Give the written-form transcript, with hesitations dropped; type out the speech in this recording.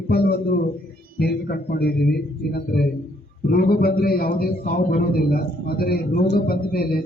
Simple ಒಂದು theme ಕಂಡ್ಕೊಂಡಿದ್ದೀವಿ. ಏನಂದ್ರೆ, ರೋಗ ಬಂದ್ರೆ ಯಾವುದೇ ಸಾವು ಬರೋದಿಲ್ಲ, ಆದರೆ ರೋಗ ಬಂದ ಮೇಲೆ.